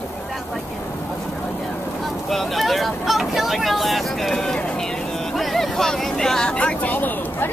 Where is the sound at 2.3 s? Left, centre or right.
Centre.